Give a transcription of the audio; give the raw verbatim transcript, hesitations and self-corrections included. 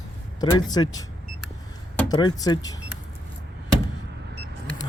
тридцять, тридцять.